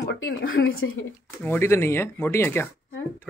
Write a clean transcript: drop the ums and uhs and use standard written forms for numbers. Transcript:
मोटी नहीं होनी चाहिए। मोटी तो नहीं है, मोटी है क्या? हाँ?